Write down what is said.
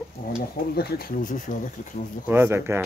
وهذا آخر ذاك الكحلوز، هذاك الكحلوز. وهذا كان.